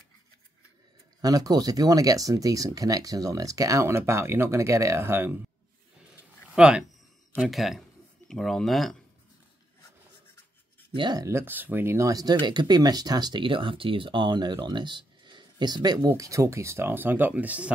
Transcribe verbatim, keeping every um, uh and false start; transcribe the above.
And of course, if you want to get some decent connections on this, get out and about. You're not going to get it at home. Right, okay, we're on that. Yeah, it looks really nice. It could be Meshtastic. You don't have to use Rnode on this. It's a bit walkie-talkie style, so I've got this.